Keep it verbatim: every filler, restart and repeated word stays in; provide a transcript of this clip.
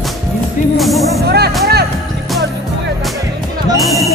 In favor of Oras, oras!